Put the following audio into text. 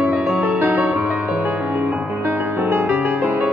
(no speech)